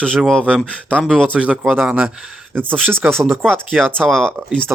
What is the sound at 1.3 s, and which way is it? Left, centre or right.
Speech, right.